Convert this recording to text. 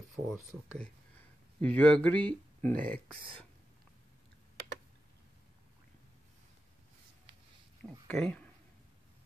False, okay. If you agree, next. Okay.